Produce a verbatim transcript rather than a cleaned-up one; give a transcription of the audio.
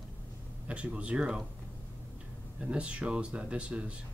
X equals zero, and this shows that this is